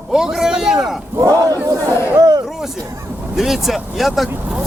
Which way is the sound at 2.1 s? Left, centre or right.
Right.